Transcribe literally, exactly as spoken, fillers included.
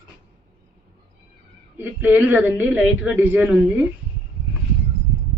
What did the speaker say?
ఇది ప్లెయిన్ కదండి, లైట్గా డిజైన్ ఉంది.